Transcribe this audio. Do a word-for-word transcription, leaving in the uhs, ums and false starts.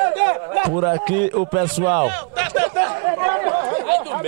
Por aqui o pessoal.